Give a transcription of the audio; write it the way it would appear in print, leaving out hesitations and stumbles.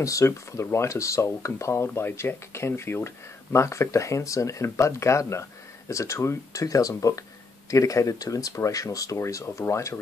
Soup for the Writer's Soul, compiled by Jack Canfield, Mark Victor Hansen, and Bud Gardner, is a 2000 book dedicated to inspirational stories of writer.